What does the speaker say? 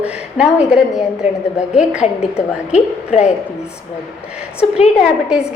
ನಾವು ಇದರ ನಿಯಂತ್ರಣದ ಬಗ್ಗೆ ಖಂಡಿತವಾಗಿ ಪ್ರಯತ್ನಿಸ್ಬೋದು. So pre ಡಯಾಬಿಟೀಸ್ಗೆ.